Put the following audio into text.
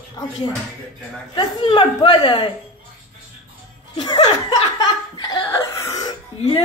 Okay. This is my brother. Yeah.